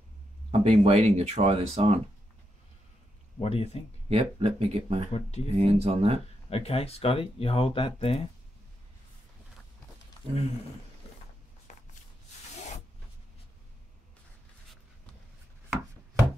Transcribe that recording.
I've been waiting to try this on. What do you think? Yep, let me get my hands on that. Okay, Scotty, you hold that there.